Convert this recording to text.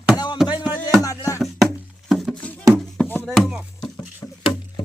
અરે ઓમ થઈને વળજે લાડડા. ઓમ થઈને ઓમ.